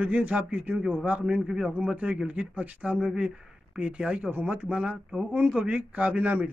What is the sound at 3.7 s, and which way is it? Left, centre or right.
Speech, right.